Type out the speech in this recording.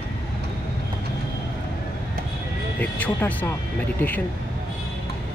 एक छोटा सा मेडिटेशन।